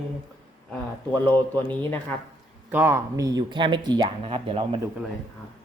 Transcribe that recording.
ตัวโลตัวนี้นะครับ ก็มีอยู่แค่ไม่กี่อย่างนะครับ เดี๋ยวเรามาดูกันเลย